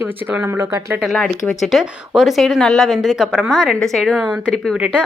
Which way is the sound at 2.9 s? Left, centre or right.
Centre.